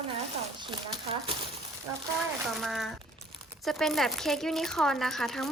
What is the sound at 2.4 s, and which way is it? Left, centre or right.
Speech, centre.